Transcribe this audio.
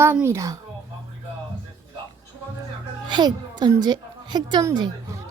합니다. 핵전쟁.